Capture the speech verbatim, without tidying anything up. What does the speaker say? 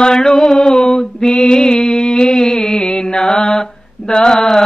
દીના.